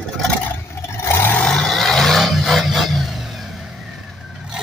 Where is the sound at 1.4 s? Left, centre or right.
Centre.